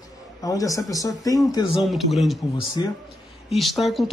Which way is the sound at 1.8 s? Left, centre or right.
Centre.